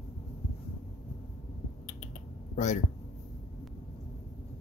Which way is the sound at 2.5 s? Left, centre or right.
Left.